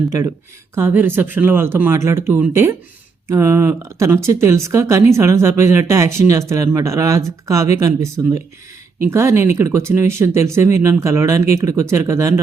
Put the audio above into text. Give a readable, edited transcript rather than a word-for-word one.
అంటాడు. కావ్య రిసెప్షన్లో వాళ్ళతో మాట్లాడుతూ ఉంటే తను వచ్చి తెలుసుగా కానీ సడన్ సర్ప్రైజ్ అయినట్టు యాక్షన్ చేస్తాడనమాట. రాజ్ కావ్య కనిపిస్తుంది. ఇంకా నేను ఇక్కడికి వచ్చిన విషయం తెలిసే మీరు నన్ను కలవడానికి ఇక్కడికి వచ్చారు కదా అని.